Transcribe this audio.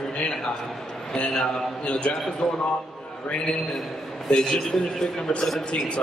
In Anaheim, and you know, draft was going on. I ran in, and they just finished pick number 17. So.